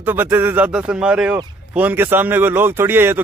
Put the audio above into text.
तो बच्चे से ज्यादा शर्मा रहे हो, फोन के सामने कोई लोग थोड़ी है ये तो।